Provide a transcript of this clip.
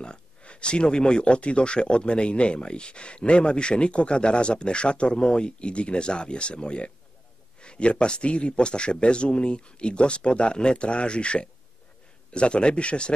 Sinovi moji otidoše od mene i nema ih, nema više nikoga da razapne šator moj i digne zavjese moje. Jer pastiri postaše bezumni i Gospoda ne tražiše. Zato ne biše.